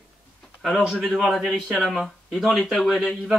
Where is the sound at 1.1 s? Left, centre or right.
Centre.